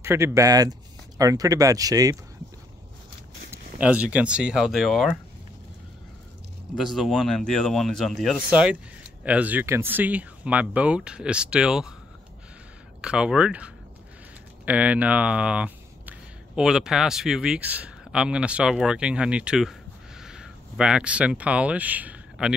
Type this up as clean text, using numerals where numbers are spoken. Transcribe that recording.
Are in pretty bad shape, as you can see how they are. This is the one, and the other one is on the other side. As you can see, my boat is still covered, and over the past few weeks, I'm gonna start working. I need to wax and polish.